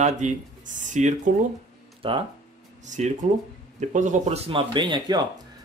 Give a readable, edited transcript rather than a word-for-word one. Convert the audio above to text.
De círculo, tá? Círculo. Depois eu vou aproximar bem aqui, ó.